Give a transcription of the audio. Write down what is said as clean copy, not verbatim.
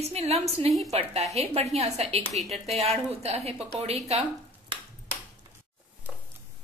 इसमें लम्स नहीं पड़ता है, बढ़िया सा एक बेटर तैयार होता है पकौड़े का।